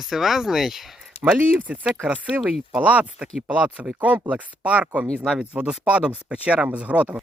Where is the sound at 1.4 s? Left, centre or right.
Right.